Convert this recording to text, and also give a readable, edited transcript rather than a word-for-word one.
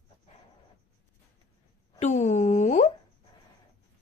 2.